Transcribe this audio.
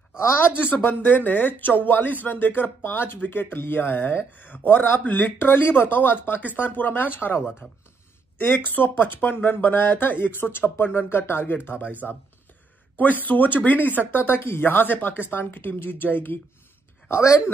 आज इस बंदे ने 44 रन देकर 5 विकेट लिया है। और आप लिटरली बताओ, आज पाकिस्तान पूरा मैच हारा हुआ था, 155 रन बनाया था, 156 रन का टारगेट था भाई साहब। कोई सोच भी नहीं सकता था कि यहां से पाकिस्तान की टीम जीत जाएगी। अबे।